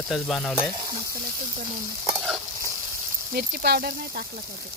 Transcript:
आताच बनवलंय. मसाल्यातच बनवलं. मिरची पावडर नाही टाकला त्याच्यात.